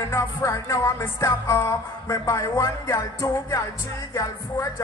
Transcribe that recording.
Enough right now, I'm stop. Oh, me buy one girl, two girl, three girl, four.